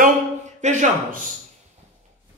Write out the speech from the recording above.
Então, vejamos.